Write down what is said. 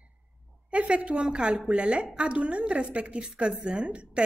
Efectuăm calculele adunând respectiv scăzând.